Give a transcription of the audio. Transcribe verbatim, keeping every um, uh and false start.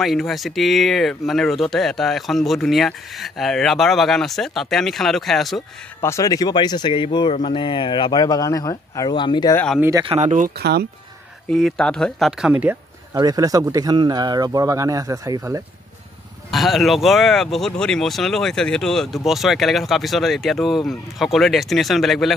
ইউনিভাৰ্চিটিৰ মানে ৰ'দতে এটা এখন বহুত ধুনীয়া ৰাবাৰৰ বাগান আছে, তাতে আমি খানাটো খাই আছোঁ। পাছতে দেখিব পাৰিছে চাগে, এইবোৰ মানে ৰাবাৰৰ বাগানে হয়। আৰু আমি এতিয়া আমি এতিয়া খানাটো খাম, ই তাত হয়, তাত খাম এতিয়া। আৰু এইফালে চব গোটেইখন ৰবৰৰ বাগানে আছে চাৰিওফালে। লগৰ বহুত বহুত ইম'চনেলো হৈছে, যিহেতু দুবছৰ একেলগে থকাৰ পিছত এতিয়াতো সকলোৰে ডেষ্টিনেশ্যন বেলেগ বেলেগ।